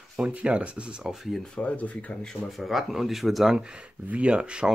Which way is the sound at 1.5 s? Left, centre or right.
Left.